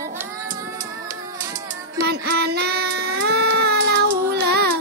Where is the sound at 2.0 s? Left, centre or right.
Right.